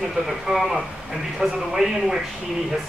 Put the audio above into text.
Of the comma, and because of the way in which Heaney has